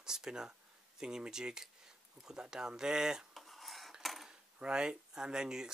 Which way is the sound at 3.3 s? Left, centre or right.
Centre.